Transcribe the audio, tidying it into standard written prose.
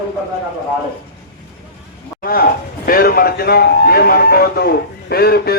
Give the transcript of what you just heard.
ఇప్పటిదాకా అట్లా రాలేదు. మన పేరు మర్చినా ఏమనుకోవద్దు. పేరు పేరు.